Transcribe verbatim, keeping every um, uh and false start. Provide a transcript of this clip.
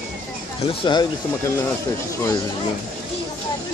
لسه هاي لسه ما اكلناهاش شوي.